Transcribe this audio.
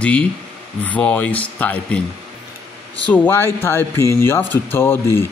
The voice typing. So while typing, you have to tell the